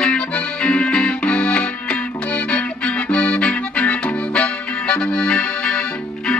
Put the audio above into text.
(no speech)